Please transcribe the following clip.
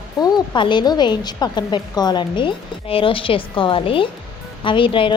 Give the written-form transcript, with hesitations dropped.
పల్లీలు వేయించి పక్కన పెట్టుకోవాలండి. డ్రై రోస్ట్ చేసుకోవాలి. అవి డ్రై.